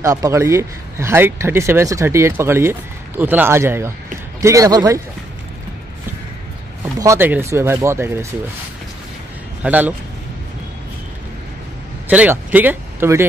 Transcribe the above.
आप पकड़िए, हाइट 37 से 38 पकड़िए तो उतना आ जाएगा। ठीक है जफर भाई, बहुत एग्रेसिव है भाई, बहुत एग्रेसिव है, हटा लो, चलेगा। ठीक है, तो वीडियो।